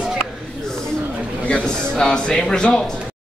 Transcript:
We got the same result.